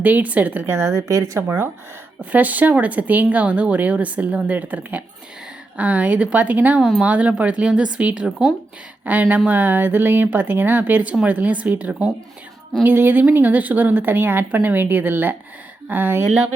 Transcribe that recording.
Dates எடுத்திருக்கேன், அதாவது பேரிச்சம்பழம். ஃப்ரெஷ்ஷாக உடைச்ச தேங்காய் வந்து ஒரே ஒரு சில்லு வந்து எடுத்திருக்கேன். இது பார்த்திங்கன்னா மாதுளம்பழத்துலேயும் வந்து ஸ்வீட் இருக்கும், நம்ம இதுலேயும் பார்த்திங்கன்னா பேரிச்சம்பழத்துலேயும் ஸ்வீட் இருக்கும். இது எதுவுமே நீங்கள் வந்து சுகர் வந்து தனியாக ஆட் பண்ண வேண்டியதில்லை. எல்லாமே.